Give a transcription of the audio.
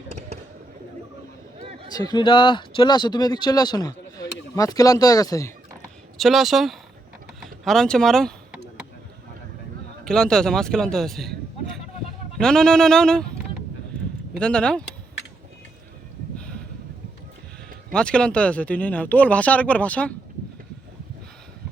ছেকনিটা চলে আসো, তুমি এদিক চলে আসো না, মাছ ক্লান্ত হয়ে গেছে, চলে আসো, আরামসে মারো, ক্লান্ত হয়েছে মাছ, ক্লান্ত হয়েছে। না না না না না না বিধান দা নাও, মাছ ক্লান্ত হয়েছে, তুই নিয়ে নাও, তোল ভাষা আরেকবার ভাষা।